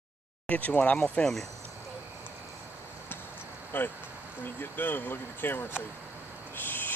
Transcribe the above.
Hit you one, I'm gonna film you. Hey, when you get done, look at the camera and say,